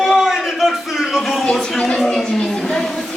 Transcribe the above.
Ой, не так сильно, дорослі.